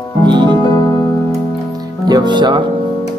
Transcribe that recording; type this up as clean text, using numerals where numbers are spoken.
E, F sharp.